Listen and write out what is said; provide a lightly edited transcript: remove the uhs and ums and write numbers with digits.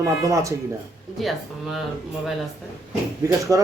মাধ্যম আছে কিনা? জি আছে, আমার মোবাইল আছে। বিকাশ করা।